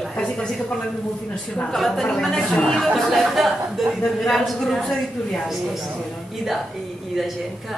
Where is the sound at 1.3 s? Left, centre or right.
Centre.